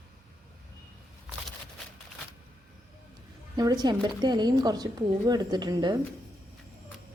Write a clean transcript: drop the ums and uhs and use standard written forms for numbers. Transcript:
ഇവിടെ ചെമ്പരത്തി ഇലയും കുറച്ച് പൂവും എടുത്തിട്ടുണ്ട്.